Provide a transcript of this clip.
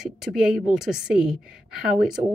to be able to see how it's all